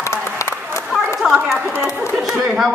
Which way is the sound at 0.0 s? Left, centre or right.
Left.